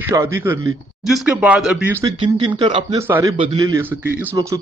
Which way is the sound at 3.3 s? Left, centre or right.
Right.